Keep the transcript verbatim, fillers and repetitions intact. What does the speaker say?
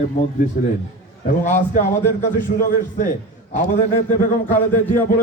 মন্ত্রী ছিলেন এবং আজকে আমাদের কাছে সুযোগ এসেছে, আমাদের নেত্রী বেগম খালেদা জিয়া বলে।